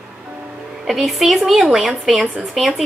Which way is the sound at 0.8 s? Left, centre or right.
Centre.